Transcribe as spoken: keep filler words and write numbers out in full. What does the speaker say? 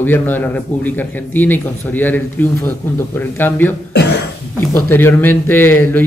Gobierno de la República Argentina y consolidar el triunfo de Juntos por el Cambio, y posteriormente lo